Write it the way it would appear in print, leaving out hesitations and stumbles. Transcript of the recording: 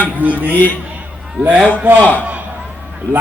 คืนนี้ แล้วก็